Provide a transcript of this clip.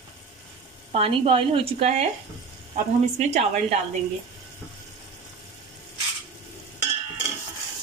पानी बॉईल हो चुका है, अब हम इसमें चावल डाल देंगे।